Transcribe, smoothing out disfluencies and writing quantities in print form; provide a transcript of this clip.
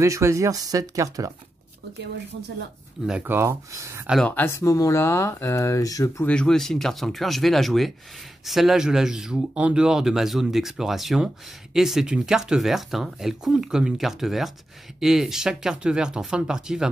Vais choisir cette carte-là. Ok, moi je vais prendre celle-là. D'accord. Alors, à ce moment-là, je pouvais jouer aussi une carte sanctuaire. Je vais la jouer. Celle-là, je la joue en dehors de ma zone d'exploration. Et c'est une carte verte, hein. Elle compte comme une carte verte. Et chaque carte verte en fin de partie va